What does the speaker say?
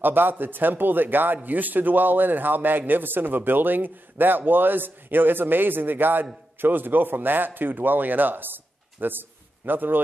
about the temple that God used to dwell in and how magnificent of a building that was. It's amazing that God chose to go from that to dwelling in us. That's nothing really.